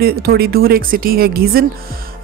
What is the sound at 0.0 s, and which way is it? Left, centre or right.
Speech, right.